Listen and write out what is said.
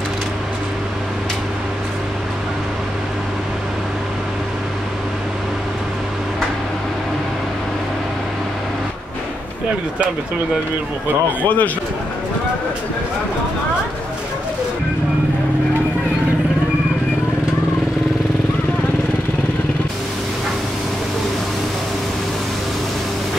بیا، بیدی تن به تو بدن، می‌ره بخوری. خودش.